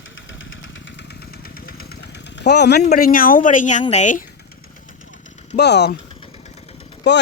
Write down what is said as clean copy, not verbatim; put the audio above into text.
เพราะมันบ่ได้เหงาบ่ได้หยังได บ่